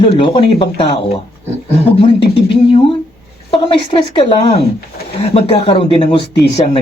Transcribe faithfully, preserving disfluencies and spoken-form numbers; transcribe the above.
Panloloko ng ibang tao, huwag mo rin dibdibin yun. Baka may stress ka lang. Magkakaroon din ng hustisya ang.